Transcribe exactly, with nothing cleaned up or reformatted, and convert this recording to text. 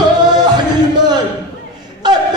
حق الماء.